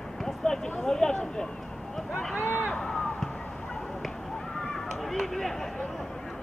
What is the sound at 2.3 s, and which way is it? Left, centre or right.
Speech, left.